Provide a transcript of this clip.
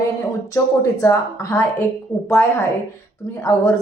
आणि उच्च कोटीचा हा एक उपाय आहे. तुम्ही आवर्जून.